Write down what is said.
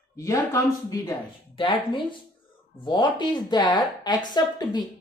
Here comes B dash. That means what is there except B?